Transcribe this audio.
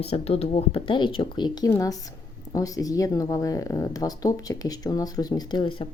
До двох петелечок, які в нас ось з'єднували два стовпчики, що у нас розмістилися.